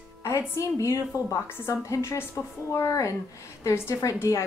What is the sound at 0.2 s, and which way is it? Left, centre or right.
A woman's voice, left.